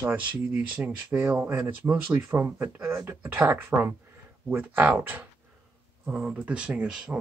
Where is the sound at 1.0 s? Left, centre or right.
Centre.